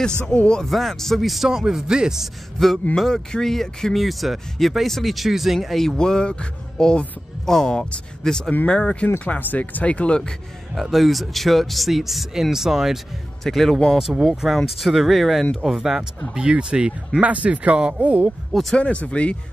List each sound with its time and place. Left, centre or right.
0.3 s speech: centre
0.7 s speech: centre
2.6 s speech: centre
9.4 s speech: left; by 10.3 s centre
10.7 s speech: centre
14.1 s speech: centre
16.3 s speech: centre
18.5 s speech: centre
18.8 s speech: left